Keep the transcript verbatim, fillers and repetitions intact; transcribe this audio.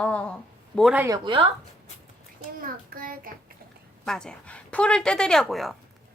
뭘 하려고요? 이 먹을 맞아요. 풀을 뜯으려고요.